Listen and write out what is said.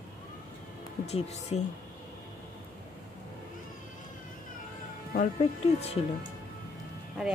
Gypsy অল্প একটুই ছিল। আর।